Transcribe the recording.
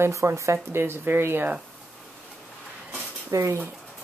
For Infected is very, very.